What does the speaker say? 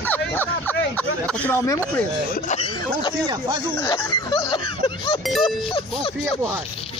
Vai continuar o mesmo preço. Confia, faz o... Confia, borracha.